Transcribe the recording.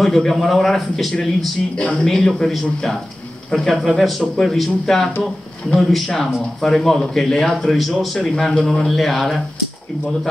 Noi dobbiamo lavorare affinché si realizzi al meglio quel risultato, perché attraverso quel risultato noi riusciamo a fare in modo che le altre risorse rimangano nelle aree in modo tale.